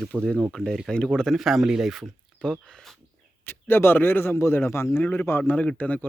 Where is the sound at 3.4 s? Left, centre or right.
Left.